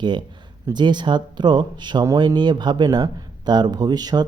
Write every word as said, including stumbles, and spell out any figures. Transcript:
যে ছাত্র সময় নিয়ে ভাবে না, তার ভবিষ্যৎ।